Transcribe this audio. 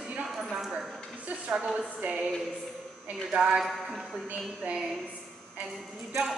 You don't remember. You used to struggle with stays and your dog completing things, and you don't.